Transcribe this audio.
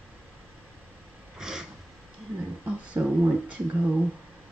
And I also want to go